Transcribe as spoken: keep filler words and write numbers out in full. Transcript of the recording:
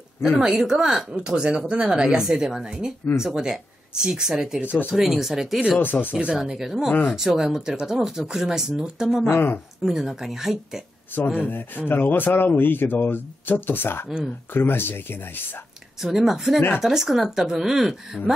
ただまあ、イルカは当然のことながら野生ではないね。うんそこで飼育されているというか、そうそうトレーニングされているそうそうそうそうイルカなんだけれども、うん障害を持っている方も普通の車椅子に乗ったまま、うん海の中に入って。そうだよね。うんだから小笠原もいいけど、ちょっとさ、うん車椅子じゃいけないしさ。そうね、まあ、船が新しくなった分、ま